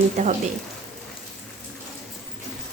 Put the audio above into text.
নিতে হবে।